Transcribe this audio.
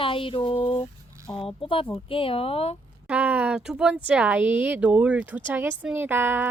아이로 뽑아 볼게요. 자, 두 번째 아이 노을 도착했습니다.